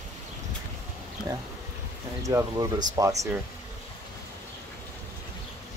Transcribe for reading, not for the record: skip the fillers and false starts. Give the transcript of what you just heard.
Yeah, and you do have a little bit of spots here.